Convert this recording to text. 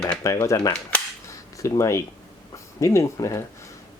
แบตไปก็จะหนัก ขึ้นมาอีก นิดนึงนะฮะ